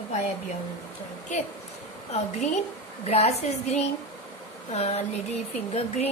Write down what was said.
Papaya भी होता है. Okay, green grass is green, lady finger green.